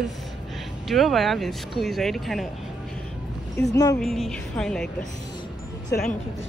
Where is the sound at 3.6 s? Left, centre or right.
Centre.